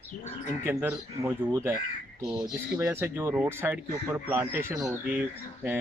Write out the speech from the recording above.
इनके अंदर मौजूद है। तो जिसकी वजह से जो रोड साइड के ऊपर प्लांटेशन होगी।